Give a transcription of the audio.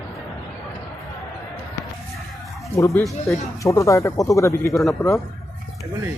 মুরব্বী, এই ছোটোটা এটা কত করে বিক্রি করেন আপনারা? এগুলি?